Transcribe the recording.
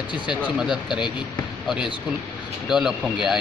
अच्छी से अच्छी मदद करेगी और ये स्कूल डेवलप होंगे।